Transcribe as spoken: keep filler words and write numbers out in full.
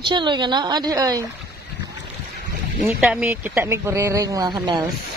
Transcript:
Chalo nga naa di ay. Ngita mi kita mi burireng mga kamels.